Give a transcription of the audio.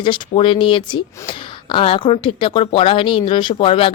Just পরে নিয়েছি, এখনও ঠিকঠাক করে পরা হয়নি, ইন্দ্র এসে পড়বে।